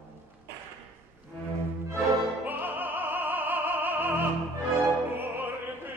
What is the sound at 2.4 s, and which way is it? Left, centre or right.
Music, right.